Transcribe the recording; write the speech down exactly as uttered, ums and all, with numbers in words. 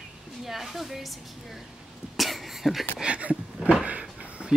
Yeah, I feel very secure.